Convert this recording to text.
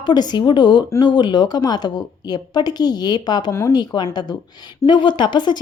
అప్పుడు శివుడు, నువ్వు లోకమాతవు, ఎప్పటికీ ఏ పాపము నీకు అంటదు. నువ్వు తపస్సు